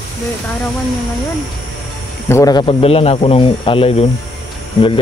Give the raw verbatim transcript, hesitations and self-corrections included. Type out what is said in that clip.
Kaarawan niya ngayon. Ako nakapagdala na ako ng alay doon. Nilagay.